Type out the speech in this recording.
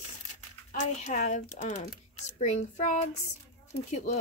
I have spring frogs, some cute little